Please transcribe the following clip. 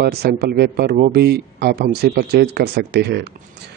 Sample paper, वो भी आप हमसे परचेज कर सकते हैं।